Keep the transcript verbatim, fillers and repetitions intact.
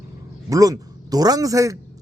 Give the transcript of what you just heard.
물론 노란색.